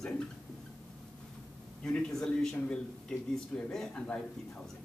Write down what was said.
Unit resolution will take these two away and write P1000.